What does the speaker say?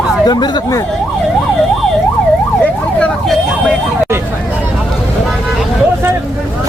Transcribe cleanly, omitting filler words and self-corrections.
गंभीर जखमी आहेत.